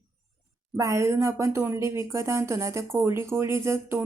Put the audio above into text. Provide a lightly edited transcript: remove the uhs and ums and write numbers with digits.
बाहेरून आपण तोंडली विकत आणतो ना, त्या कोवली कोवली जर.